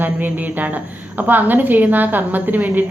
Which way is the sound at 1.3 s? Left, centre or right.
Right.